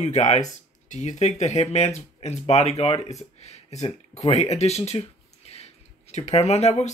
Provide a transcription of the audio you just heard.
You guys, do you think the Hitman's Bodyguard is a great addition to Paramount Network's?